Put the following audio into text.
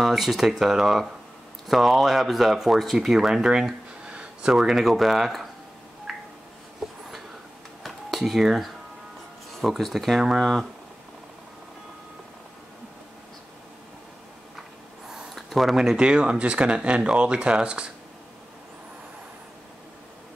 Let's just take that off. So all I have is that forced GPU rendering. So we're going to go back to here, focus the camera. So what I'm going to do, I'm just going to end all the tasks.